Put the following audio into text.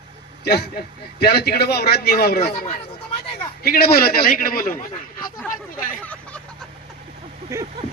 त्याला तिकडे वावरात नाही, वावरात. मारत होता माहिती आहे का? इकडे बोलव त्याला, इकडे बोलव. असं मारतो काय?